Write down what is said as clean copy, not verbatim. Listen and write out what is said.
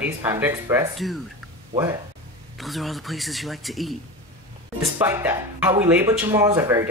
Panda Express. Dude. What? Those are all the places you like to eat. Despite that, how we label Chamorros are very